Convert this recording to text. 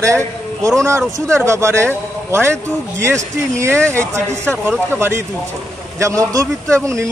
করোনার ওষুধের ব্যাপারে অহেতুক জিএসটি নিয়ে এই চিকিৎসার খরচকে বাড়িয়ে তুলছে, যা মধ্যবিত্ত এবং নিম্ন।